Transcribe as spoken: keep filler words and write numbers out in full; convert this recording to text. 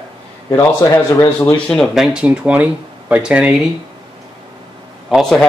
It also has a resolution of nineteen twenty by ten eighty. Also has